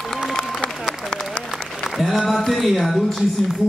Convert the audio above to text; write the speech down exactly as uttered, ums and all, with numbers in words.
E alla batteria, Dulcis in.